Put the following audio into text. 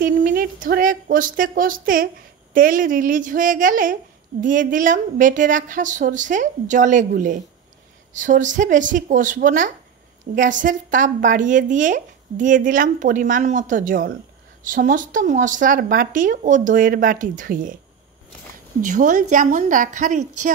3 minute ধরে কষতে কষতে তেল রিলিজ হয়ে গেলে দিয়ে দিলাম বেটে রাখা সর্ষে জলে গুলে। সর্ষে বেশি কষবো না, গ্যাসের তাপ বাড়িয়ে দিয়ে দিয়ে দিলাম পরিমাণ মতো জল। সমস্ত মশলার বাটি ও দইয়ের বাটি ধুয়ে ঝোল যেমন রাখার ইচ্ছে।